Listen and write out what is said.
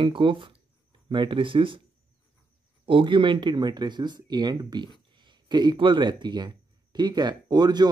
Rank of matrices augmented matrices A and B के equal रहती है, ठीक है। और जो